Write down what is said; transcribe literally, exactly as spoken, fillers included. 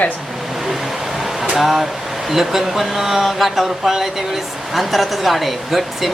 काय सांगाल? आता लखन पण अं, घाटावर पळलाय त्यावेळेस अंतरातच गाड्या आहे, गट सेमी.